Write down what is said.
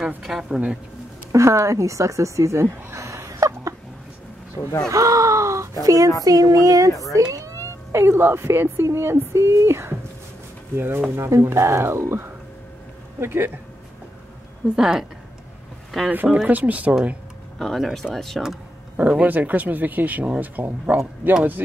Have Kaepernick. And he sucks this season. So that Fancy Nancy. Right? I love Fancy Nancy. Yeah, that would not be And Belle. Look at. Who's that? Guy in the From the Christmas Story. Oh, I never saw that show. Or what is it? Christmas Vacation, or what it's called? Ralph. No, it's.